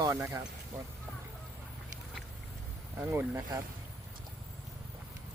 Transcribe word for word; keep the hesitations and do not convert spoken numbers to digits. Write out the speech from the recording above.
อนนะครับ องุ่นนะครับ